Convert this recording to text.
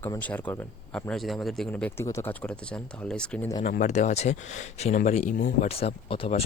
Comment, share করবেন। আপনারা যদি আমাদের দিয়ে কোনো ব্যক্তিগত কাজ করাতে চান, তাহলে স্ক্রিনে দেওয়া নাম্বার দেওয়া আছে, সেই নাম্বারে ইমো, হোয়াটসঅ্যাপ অথবা।